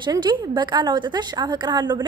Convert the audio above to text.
እንጂ በቃል አውጥተሽ አፈቅርሃለሁ ብለሽ።